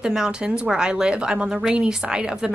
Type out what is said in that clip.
The mountains where I live, I'm on the rainy side of the